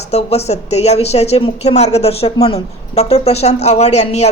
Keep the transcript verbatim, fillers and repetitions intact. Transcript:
वास्तव व सत्य या विषयाचे मुख्य मार्गदर्शक म्हणून डॉक्टर प्रशांत आव्हाड यांनी या.